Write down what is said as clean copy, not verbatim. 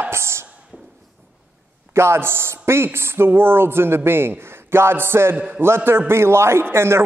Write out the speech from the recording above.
God speaks the worlds into being. God said, let there be light, and there